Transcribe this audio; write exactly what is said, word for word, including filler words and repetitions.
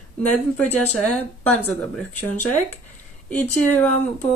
Nawet bym powiedziała, że bardzo dobrych książek. I dzisiaj Wam